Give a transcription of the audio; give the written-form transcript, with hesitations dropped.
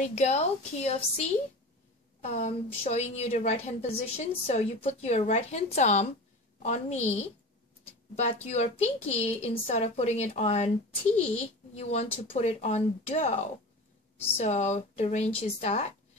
We go, key of C, showing you the right hand position. So you put your right hand thumb on mi, but your pinky, instead of putting it on Ti, you want to put it on Do. So the range is that.